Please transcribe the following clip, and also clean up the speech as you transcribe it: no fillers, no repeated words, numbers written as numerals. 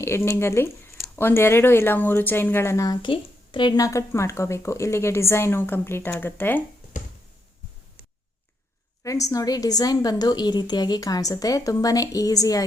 ಎಂಡಿಂಗಲ್ಲಿ ಒಂದೆರಡು ಇಲ್ಲ ಮೂರು ಚೈನ್ಗಳನ್ನು ಹಾಕಿ ಥ್ರೆಡ್ನ ಕಟ್ ಮಾಡ್ಕೋಬೇಕು. ಇಲ್ಲಿಗೆ ಡಿಸೈನು ಕಂಪ್ಲೀಟ್ ಆಗುತ್ತೆ. ಫ್ರೆಂಡ್ಸ್, ನೋಡಿ, ಡಿಸೈನ್ ಬಂದು ಈ ರೀತಿಯಾಗಿ ಕಾಣಿಸುತ್ತೆ. ತುಂಬಾ ಈಸಿಯಾಗಿ.